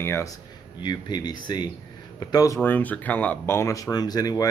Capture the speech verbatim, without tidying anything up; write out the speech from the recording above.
Else, U P V C. But those rooms are kinda like bonus rooms anyway.